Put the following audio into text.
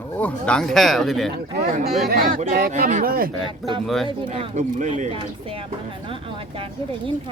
โอ้ดังแท้เอาที่นี่ แตกตั้มเลย แตกตึมเลย พี่น้อง ตุ่มเลยเลย อาจารย์แซมนะคะเนาะเอาอาจารย์ที่ได้ยิน